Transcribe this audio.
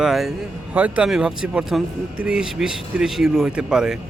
হয়তো আমি ভাবছি প্রথম 30, 20-30 ইউরো হইতে পারে।